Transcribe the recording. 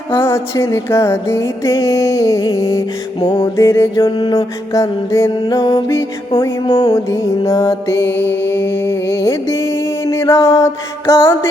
আছেন কাঁদিতে, মোদের জন্য কান্দেন নবী ওই মদিনাতে। দিন রাত কাঁদে।